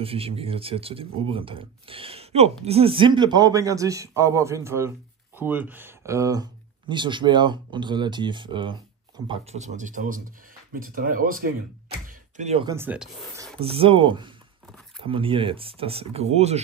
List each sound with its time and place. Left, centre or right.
0.0 s a man's voice: centre
13.6 s a man's voice: centre